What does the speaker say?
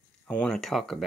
I want to talk about.